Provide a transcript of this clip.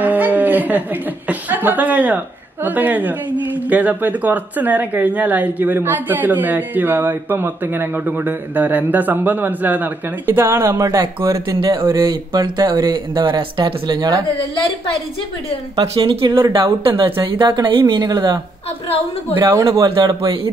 മൊത്തം കഴിഞ്ഞോ? മൊത്തം കഴിഞ്ഞോ? അപ്പൊ ഇത് കുറച്ച് നേരം കഴിഞ്ഞാലായിരിക്കും ഇവര് മൊത്തത്തിലൊന്ന് ആക്റ്റീവ് ആവാ. ഇപ്പൊ മൊത്തം ഇങ്ങനെ അങ്ങോട്ടും ഇങ്ങോട്ടും എന്താ പറയാ, എന്താ സംഭവം എന്ന് മനസ്സിലാകാതെ നടക്കാണ്. ഇതാണ് നമ്മളുടെ അക്വേറിയത്തിന്റെ ഒരു ഇപ്പോഴത്തെ ഒരു എന്താ പറയാ സ്റ്റാറ്റസിൽ ഞങ്ങളെ എല്ലാരും പരിചയപ്പെടുകയാണ്. പക്ഷെ എനിക്കുള്ളൊരു ഡൗട്ട് എന്താ വെച്ചാൽ ഇതാക്കണ ഈ മീനുകൾ ഇതാ ബ്രൗൺ പോലത്തെ അവിടെ പോയി.